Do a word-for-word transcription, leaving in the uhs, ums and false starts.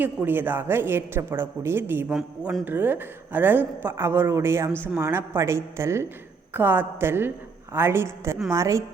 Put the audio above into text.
கூடியதாக ஏற்றப்படக்கூடிய தீபம் ஒன்று. அதாவது அவருடைய அம்சமான படைத்தல், காத்தல், அழித்தல், மறை.